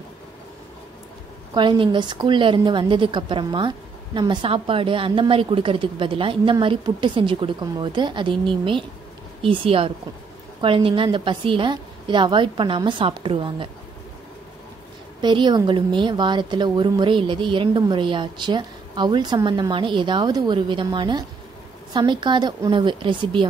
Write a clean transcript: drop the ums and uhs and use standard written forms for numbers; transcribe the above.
குழந்தைங்க ஸ்கூல்லேருந்து வந்ததுக்கப்புறமா நம்ம சாப்பாடு அந்த மாதிரி கொடுக்கறதுக்கு பதிலாக இந்த மாதிரி புட்டு செஞ்சு கொடுக்கும்போது அது இன்னியுமே ஈஸியாக இருக்கும். குழந்தைங்க அந்த பசியில் இதை அவாய்ட் பண்ணாமல் சாப்பிட்ருவாங்க. பெரியவங்களுமே வாரத்தில் ஒரு முறை இல்லது 2 முறையாச்சு அவுள் சம்பந்தமான ஏதாவது ஒரு விதமான சமைக்காத உணவு ரெசிபியை.